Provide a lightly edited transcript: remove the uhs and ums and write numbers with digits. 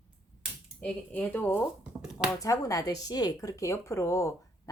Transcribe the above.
얘도 자구 나듯이 그렇게 옆으로.